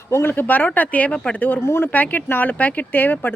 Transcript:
உங்களுக்கு பரோட்டா தேவைப்படுது, ஒரு 3 பேக்கெட் 4 பேக்கெட் தேவைப்படுது.